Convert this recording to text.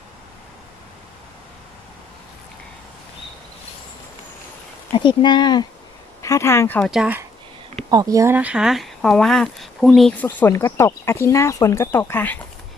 อาทิตย์หน้า ท่าทางเขาจะ ออกเยอะนะคะ เพราะว่าพรุ่งนี้ฝนก็ตก อาทิตย์หน้าฝนก็ตกค่ะ